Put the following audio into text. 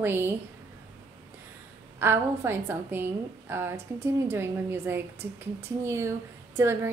I will find something to continue doing my music, to continue delivering.